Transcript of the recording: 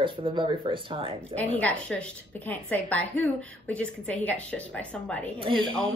For the very first time. And he got shushed. We can't say by who. We just can say he got shushed by somebody in his own